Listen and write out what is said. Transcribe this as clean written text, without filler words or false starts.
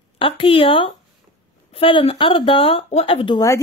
أقيا فلن أرضى وأبدو. هذه.